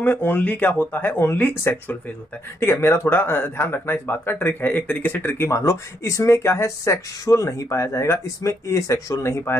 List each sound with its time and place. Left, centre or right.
0.0 s speech: left
5.6 s speech: left